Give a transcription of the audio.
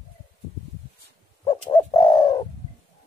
(no speech)